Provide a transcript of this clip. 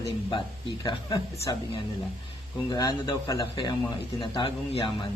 Limbat, ika, sabi nga nila. Kung gaano daw kalaki ang mga itinatagong yaman.